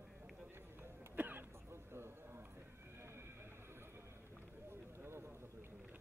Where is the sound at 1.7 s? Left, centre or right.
Right.